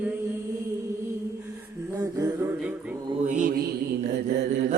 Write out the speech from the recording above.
નજરોને કોઈની નજર.